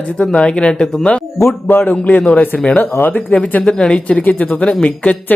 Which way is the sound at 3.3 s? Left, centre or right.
Left.